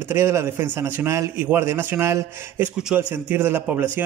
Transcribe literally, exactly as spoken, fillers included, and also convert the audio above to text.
Secretaría de la Defensa Nacional y Guardia Nacional escuchó el sentir de la población.